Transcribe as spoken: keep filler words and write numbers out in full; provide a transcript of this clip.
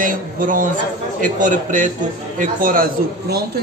Bronze e cor preto e cor azul. Pronto.